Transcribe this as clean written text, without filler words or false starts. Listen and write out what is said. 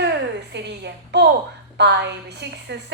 3 and 4, 5, 6,